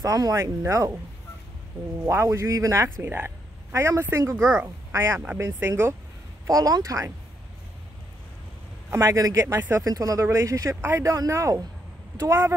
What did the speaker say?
So I'm like, no. Why would you even ask me that? I am a single girl. I am. I've been single for a long time. Am I going to get myself into another relationship? I don't know. Do I have a